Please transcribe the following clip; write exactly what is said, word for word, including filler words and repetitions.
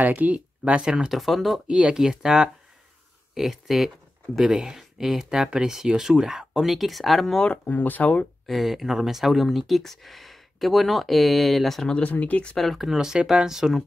Aquí va a ser nuestro fondo y aquí está este bebé, esta preciosura. Omnikix Armor, Humungousaur, eh, Enormesaurio Omnikix. Que bueno, eh, las armaduras Omnikix, para los que no lo sepan, son un